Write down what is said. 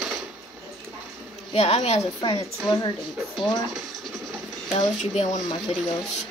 Yeah, I mean, as a friend, it's Lord 84. I'll let you be in one of my videos.